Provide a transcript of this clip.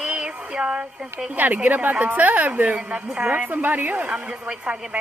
Y'all, since they You gotta get up out the tub to rough somebody up. I'm just wait till I get back.